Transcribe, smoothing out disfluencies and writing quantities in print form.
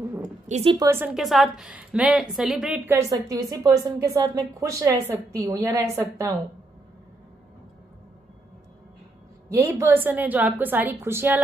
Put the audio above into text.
इसी पर्सन के साथ मैं सेलिब्रेट कर सकती हूँ, इसी पर्सन के साथ मैं खुश रह सकती हूँ या रह सकता हूँ। यही पर्सन है जो आपको सारी खुशियां।